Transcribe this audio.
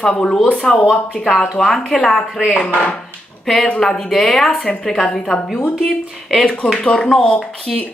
Favolosa, ho applicato anche la crema Perla di Dea, sempre Carlita Beauty, e il contorno occhi.